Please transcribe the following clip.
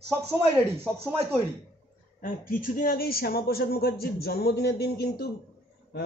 সবসময় রেডি, সবসময় তৈরি। কিছুদিন আগেই শ্যামাপ্রসাদ মুখার্জির জন্মদিনের দিন কিন্তু।